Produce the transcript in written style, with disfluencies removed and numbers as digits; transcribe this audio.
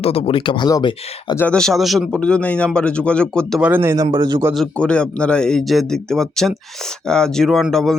তত পরীক্ষা ভালো হবে। আর যাদের সাজেশন প্রয়োজন এই নাম্বারে যোগাযোগ করতে পারেন। এই নাম্বারে যোগাযোগ করে আপনারা এই যে দেখতে পাচ্ছেন 01।